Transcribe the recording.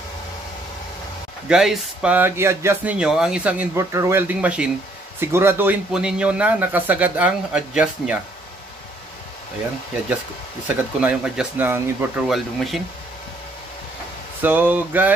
Guys, pag i-adjust ninyo ang isang inverter welding machine, siguraduhin po ninyo na nakasagad ang adjust niya. Ayan, isagad ko na yung adjust ng inverter welding machine. So guys,